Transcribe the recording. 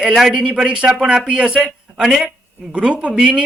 એલઆરડીની પરીક્ષા પણ આપી હશે અને ગ્રુપ બીની.